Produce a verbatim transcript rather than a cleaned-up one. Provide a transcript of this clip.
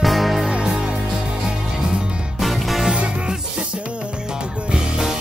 Superstition ain't the way.